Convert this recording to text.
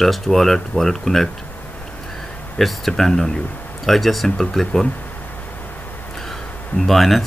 Trust Wallet, WalletConnect. It's depend on you. I just simple click on Binance.